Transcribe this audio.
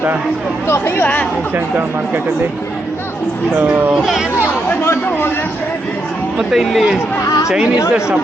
Chinatown ಮಾರ್ಕೆಟಲ್ಲಿ. So ಮತ್ತು ಇಲ್ಲಿ ಚೈನೀಸ್.